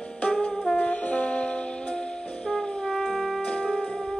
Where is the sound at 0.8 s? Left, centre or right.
Left.